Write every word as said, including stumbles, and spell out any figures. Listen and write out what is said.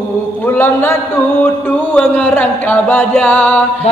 Pulang nak duduk ngarang kabaja.